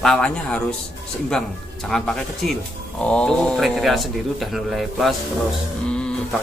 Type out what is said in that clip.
Lawannya harus seimbang, jangan pakai kecil. Itu kriteria sendiri udah nilai plus. Terus.